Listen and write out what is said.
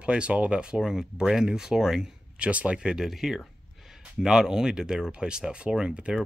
Replace all of that flooring with brand new flooring, just like they did here. Not only did they replace that flooring, but they